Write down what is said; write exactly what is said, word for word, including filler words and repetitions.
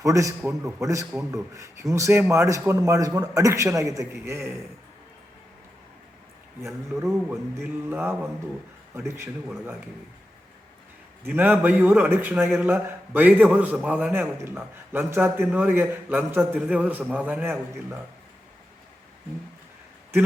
ಹೊಡಿಸ್ಕೊಂಡು ಹೊಡಿಸ್ಕೊಂಡು ಹಿಂಸೆ ಮಾಡಿಸ್ಕೊಂಡು ಮಾಡಿಸ್ಕೊಂಡು ಅಡಿಕ್ಷನ್ ಆಗಿತ್ತು ಆಕೆಗೆ. ಎಲ್ಲರೂ ಒಂದಿಲ್ಲ ಒಂದು ಅಡಿಕ್ಷನ್ಗೆ ಒಳಗಾಗಿವಿ. ದಿನ ಬೈಯೋರು ಅಡಿಕ್ಷನ್ ಆಗಿರಲ್ಲ, ಬೈದೇ ಹೋದ್ರೆ ಸಮಾಧಾನ ಆಗೋದಿಲ್ಲ. ಲಂಚ ತಿನ್ನೋರಿಗೆ ಲಂಚ ತಿನ್ನದೇ ಹೋದ್ರೆ ಸಮಾಧಾನನೇ ಆಗೋದಿಲ್ಲ. ತಿನ್ನ.